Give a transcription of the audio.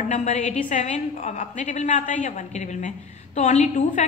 Number 87 अपने table में आता है या 1 के टेबल में, तो ओनली 2।